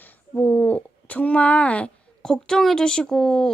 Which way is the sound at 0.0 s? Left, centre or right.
Left.